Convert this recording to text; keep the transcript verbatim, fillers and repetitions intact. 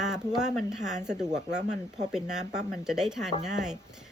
เพราะว่ามันทานสะดวกแล้วมันพอเป็นน้ำปั๊บมันจะได้ทานง่าย